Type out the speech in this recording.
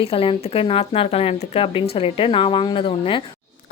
கல்யாணத்துக்கு, நாத்தனார் கல்யாணத்துக்கு அப்படின்னு சொல்லிட்டு நான் வாங்கினது ஒன்று.